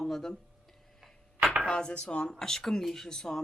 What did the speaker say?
Tamamladım. Taze soğan, aşkım yeşil soğan.